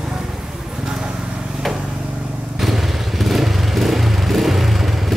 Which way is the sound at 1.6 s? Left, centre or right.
Centre.